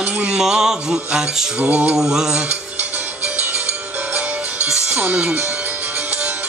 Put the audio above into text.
And we marvel at your worth. The sun is.